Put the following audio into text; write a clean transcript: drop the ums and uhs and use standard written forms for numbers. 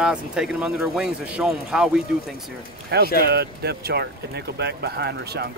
And taking them under their wings and showing them how we do things here. How's the depth chart at nickelback behind Rashaan?